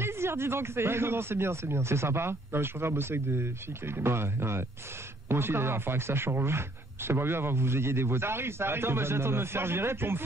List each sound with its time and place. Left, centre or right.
0.0 s speech: right